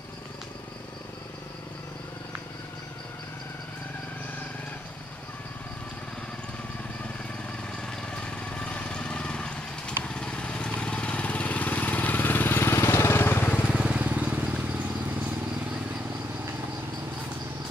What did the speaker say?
(no speech)